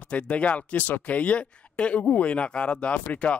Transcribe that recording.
Dagaalkii sokeeye ee ugu weynaa qaaradda Afrika.